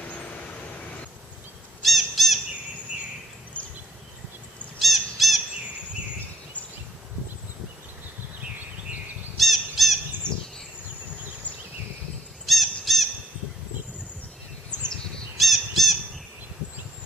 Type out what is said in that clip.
(no speech)